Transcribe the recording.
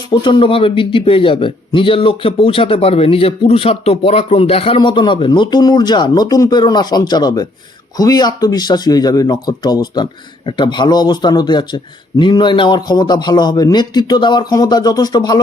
প্রচণ্ডভাবে বৃদ্ধি পেয়ে যাবে, নিজের লক্ষ্যে পৌঁছাতে পারবে, নিজের পুরুষার্থ পরাক্রম দেখার মতন হবে, নতুন ঊর্জা, নতুন প্রেরণা সঞ্চার হবে, খুবই আত্মবিশ্বাসী হয়ে যাবে। নক্ষত্র অবস্থান একটা ভালো অবস্থান হতে যাচ্ছে। নির্ণয় নেওয়ার ক্ষমতা ভালো হবে, নেতৃত্ব দেওয়ার ক্ষমতা যথেষ্ট ভালো।